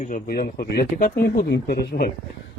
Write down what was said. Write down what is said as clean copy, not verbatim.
Бо я не хочу. Я тікати не буду, не переживай.